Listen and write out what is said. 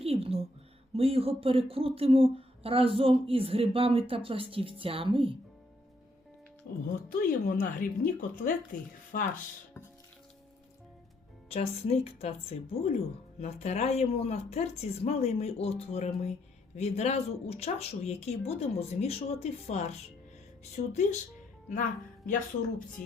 Потрібно, ми його перекрутимо разом із грибами та пластівцями. Готуємо на грибні котлети фарш. Часник та цибулю натираємо на терці з малими отворами відразу у чашу, в якій будемо змішувати фарш. Сюди ж на м'ясорубці.